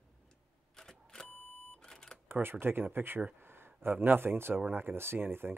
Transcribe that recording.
Of course, we're taking a picture of nothing, so we're not going to see anything.